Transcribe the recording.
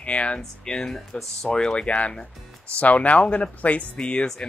Hands in the soil again. So now I'm gonna place these in